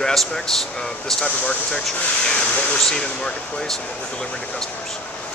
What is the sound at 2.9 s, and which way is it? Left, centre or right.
Speech, centre.